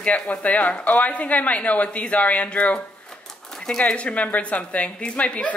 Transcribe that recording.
Forget what they are. Oh, I think I might know what these are, Andrew. I think I just remembered something. These might be for